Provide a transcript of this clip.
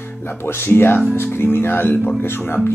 La poesía es criminal porque es una